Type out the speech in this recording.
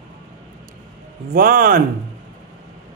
1.